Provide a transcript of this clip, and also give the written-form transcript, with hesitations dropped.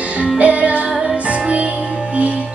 Bittersweet.